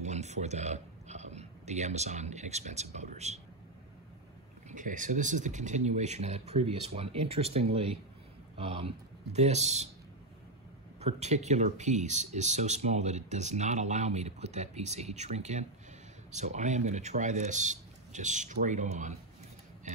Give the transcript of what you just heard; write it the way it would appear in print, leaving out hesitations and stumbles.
One for the Amazon inexpensive motors. Okay, so this is the continuation of that previous one. Interestingly, this particular piece is so small that it does not allow me to put that piece of heat shrink in. So I am going to try this just straight on.